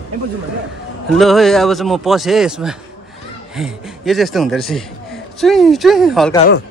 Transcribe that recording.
ल है, अब चाहिँ म पसेँ है यसमा। यो चाहिँ यस्तो हुँदो रहेछ, चुइँ चुइँ हल्का हो।